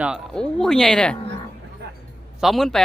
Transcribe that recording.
เนาะโอ้ยใหญ่แท้28,000